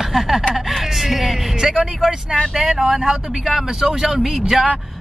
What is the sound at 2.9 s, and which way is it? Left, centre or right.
Speech, centre.